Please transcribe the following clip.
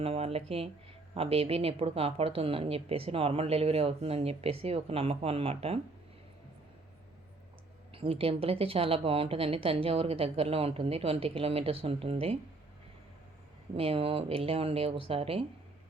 వాళ్ళకి ఆ బేబీని ఎప్పుడు కాపాడుతుందని చెప్పేసి, నార్మల్ డెలివరీ అవుతుందని చెప్పేసి ఒక నమ్మకం అనమాట. ఈ టెంపుల్ అయితే చాలా బాగుంటుందండి. తంజావూరుకి దగ్గరలో ఉంటుంది, 20 కిలోమీటర్స్ ఉంటుంది. మేము వెళ్ళామండి ఒకసారి.